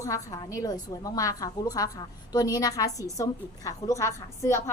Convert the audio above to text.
ค้าขานี่เลยสวยมากๆค่ะ คุณลูกค้าขาตัวนี้นะคะ สีส้มอิฐค่ะ คุณลูกค้าขาเสื้อผ้า